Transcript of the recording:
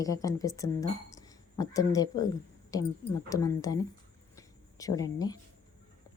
కనిపిస్తుందో మొత్తం అంతా చూడండి.